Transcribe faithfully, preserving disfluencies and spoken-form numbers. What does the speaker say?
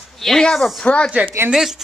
Yes. We have a project, and this